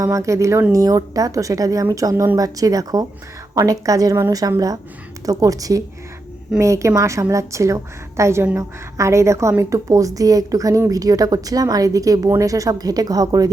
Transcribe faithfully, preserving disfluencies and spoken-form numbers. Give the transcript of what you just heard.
আমাকে দিল নিয়রটা, তো সেটা দিয়ে আমি চন্দন বাটছি। দেখো অনেক কাজের মানুষ আমরা, তো করছি। মেয়েকে মা সামলাচ্ছিল তাই জন্য। আর এই দেখো আমি একটু পোজ দিয়ে একটুখানি ভিডিওটা করছিলাম, আর এদিকে বোন এসে সব ঘেটে ঘ করে।